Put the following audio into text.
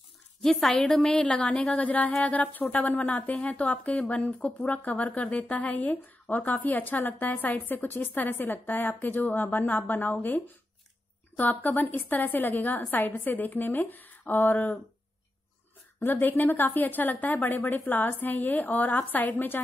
ये साइड में लगाने का गजरा है। अगर आप छोटा बन बनाते हैं तो आपके बन को पूरा कवर कर देता है ये और काफी अच्छा लगता है। साइड से कुछ इस तरह से लगता है आपके जो बन आप बनाओगे तो आपका बन इस तरह से लगेगा साइड से देखने में, और मतलब देखने में काफी अच्छा लगता है। बड़े बड़े फ्लावर्स हैं ये और आप साइड में चाहे।